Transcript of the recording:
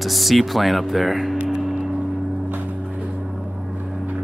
It's a seaplane up there.